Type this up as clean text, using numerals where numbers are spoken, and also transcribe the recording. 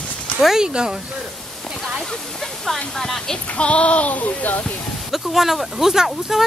Where are you going? Okay, guys, this has been fun, but it's cold out here. Look at one over. Who's not? Who's not?